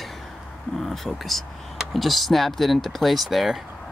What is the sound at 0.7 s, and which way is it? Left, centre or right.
Speech, centre.